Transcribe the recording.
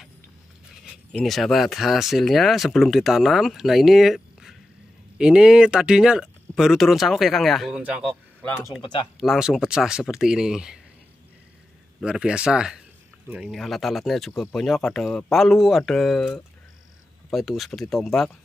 Ini sahabat hasilnya sebelum ditanam. Nah, ini tadinya baru turun cangkok ya Kang ya? Turun cangkok langsung pecah. Langsung pecah seperti ini. Luar biasa. Nah, ini alat-alatnya juga banyak, ada palu, ada apa itu seperti tombak.